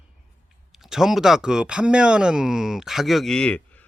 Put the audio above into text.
전부 다 그 판매하는 가격이